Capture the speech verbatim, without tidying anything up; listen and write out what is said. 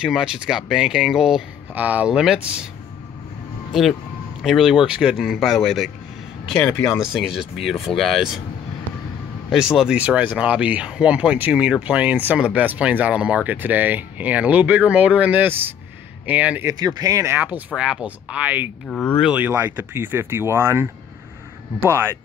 Too much. It's got bank angle uh, limits, and it, it really works good. And by the way, the canopy on this thing is just beautiful, guys. I just love these Horizon Hobby one point two meter planes, some of the best planes out on the market today, and a little bigger motor in this. And if you're paying apples for apples, I really like the P fifty-one, but